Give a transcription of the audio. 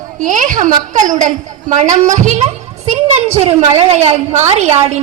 ஏக மக்களுடன் மனம் மகிழ சின்னஞ்சிறு மழலையாய் மாறி ஆடினார்.